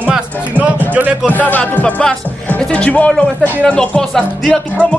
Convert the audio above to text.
Más, si no, yo le contaba a tus papás. Este chibolo está tirando cosas. Dile a tu promo.